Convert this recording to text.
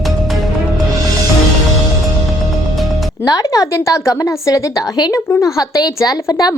ನಾಡಿನಾದ್ಯಂತ ಗಮನ ಸೆಳೆದಿದ್ದ ಹೆಣ್ಣು ಭ್ರೂಣ ಹತ್ಯೆ ಜಾಲವನ್ನ.